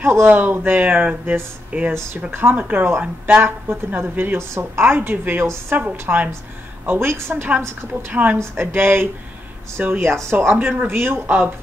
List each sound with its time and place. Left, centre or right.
0.0 s a woman's voice: right
6.9 s a woman's voice: right